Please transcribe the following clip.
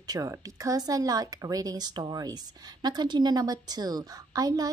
Because I like reading stories. Now continue number two. I like.